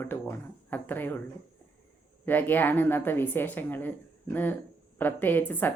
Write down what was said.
പോകണം, അത്രയേ ഉള്ളൂ. ഇതൊക്കെയാണ് ഇന്നത്തെ വിശേഷങ്ങൾ. ഇന്ന് പ്രത്യേകിച്ച്.